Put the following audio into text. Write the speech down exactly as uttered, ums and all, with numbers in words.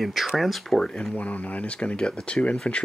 Transport in one oh nine is gonna get the two infantry.